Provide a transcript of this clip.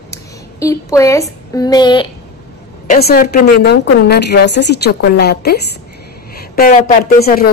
Y pues me sorprendieron con unas rosas y chocolates. Pero aparte de esas rosas